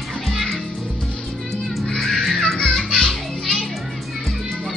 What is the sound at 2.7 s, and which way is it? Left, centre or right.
Children playing, centre.